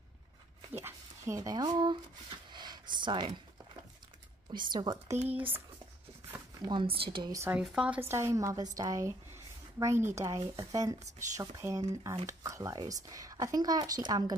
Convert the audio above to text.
Yeah, here they are. So we've still got these ones to do. So Father's Day, Mother's Day, rainy day, events, shopping, and clothes. I think I actually am going